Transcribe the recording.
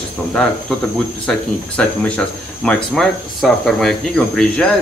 Да, кто-то будет писать книги. Кстати, мы сейчас, Майк Смайт, соавтор моей книги, он приезжает.